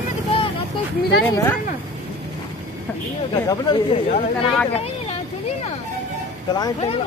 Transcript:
आपको मिला नहीं ना। गजब लड़की है यार। चलिए ना। क्लाइंट।